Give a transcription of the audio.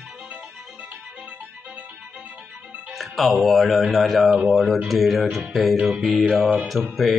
I wanna not I wanna did to pay to beat up to pay.